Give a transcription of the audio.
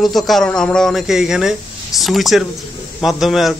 মূলত কারণ আমরা অনেকে এখানে সুইচের মাধ্যমে।